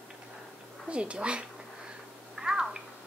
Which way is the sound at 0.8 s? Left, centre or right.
Right.